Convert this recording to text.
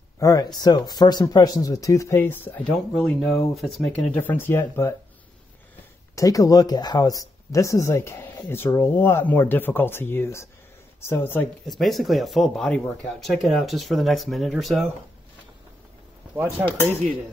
All right, so first impressions with toothpaste. I don't really know if it's making a difference yet, but take a look at how it's, this is like, it's a lot more difficult to use. So it's like, it's basically a full body workout. Check it out just for the next minute or so. Watch how crazy it is.